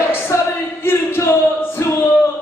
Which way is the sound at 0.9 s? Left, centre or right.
Left.